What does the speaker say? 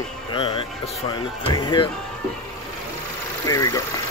All right, let's find the thing here. There we go.